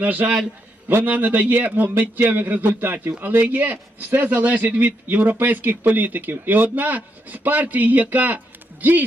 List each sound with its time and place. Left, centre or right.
0.0 s a man's voice: right
0.9 s a man's voice: right
1.1 s a man's voice: right